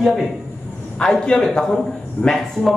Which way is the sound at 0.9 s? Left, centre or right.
Centre.